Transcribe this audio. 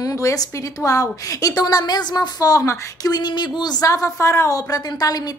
Mundo espiritual. Então, da mesma forma que o inimigo usava Faraó para tentar limitar